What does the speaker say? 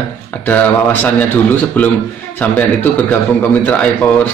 Ada wawasannya dulu sebelum sampean itu bergabung ke Mitra iPower.